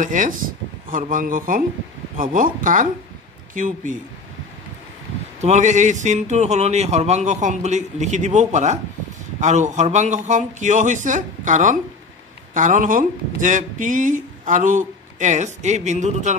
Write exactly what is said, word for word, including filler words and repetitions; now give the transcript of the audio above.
S সৰ্বাংগসম হ'ব কাৰ? Q P. তোমালোকে এই চিনটোৰ সলনি সৰ্বাংগসম বুলি লিখি দিবও পাৰা। আৰু সৰ্বাংগসম কিয় হৈছে? কাৰণ কাৰণ হ'ল যে পি আৰু এছ এই বিন্দু দুটাৰ।